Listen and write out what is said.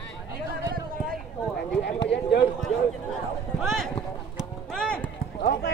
Em có dễ dư.